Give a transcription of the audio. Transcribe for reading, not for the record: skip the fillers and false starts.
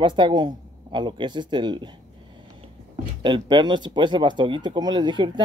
Vástago a lo que es el perno este, pues el vastaguito, como les dije ahorita.